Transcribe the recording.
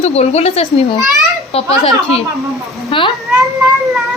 तू गोलगोलच आहेस नाही हो पप्पासारखी. हा.